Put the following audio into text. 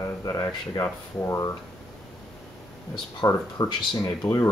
That I actually got for as part of purchasing a Blu